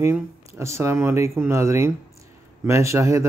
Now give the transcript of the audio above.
अस्सलाम वालेकुम नाज़रीन, मैं शाहिद।